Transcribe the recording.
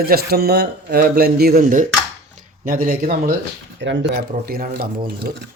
Just ഒന്ന് blend ചെയ്തിട്ടുണ്ട്. ഇനി അതിലേക്ക് നമ്മൾ 2 പ്രോട്ടീനാണ് ഇടാൻ പോകുന്നത്.